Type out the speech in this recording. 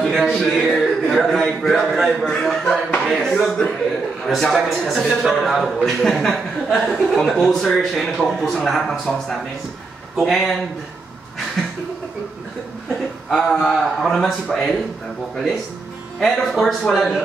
Financier, Grab driver. Grab driver. Yes. Okay. Respect has been thrown out of the window. Composer, siya yung nagko-compose ng lahat ng songs namin. And ako naman si Pael, the vocalist. And of course, wala.